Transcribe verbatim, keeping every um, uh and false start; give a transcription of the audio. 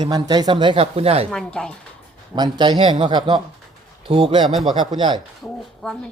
มั่นใจซ้ำไดครับคุณยาย มั่นใจ มั่นใจแห้งเนาะครับเนาะถูกแล้วแม่นบ่ครับคุณยาย ถูกว่ามัน